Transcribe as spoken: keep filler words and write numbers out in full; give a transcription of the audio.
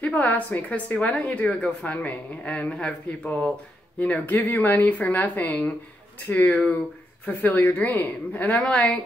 People ask me, Christy, why don't you do a GoFundMe and have people, you know, give you money for nothing to fulfill your dream? And I'm like,